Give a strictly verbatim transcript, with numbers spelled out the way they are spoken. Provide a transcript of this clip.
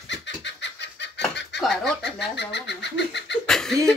Carotas le hace a uno. Sí.